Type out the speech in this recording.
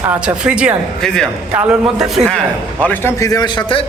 আচ্ছা, Friesian. Friesian. কালোর মধ্যে ফ্রিজিয়ান। হ্যাঁ, হলস্টাইন ফ্রিজিয়ানের সাথে।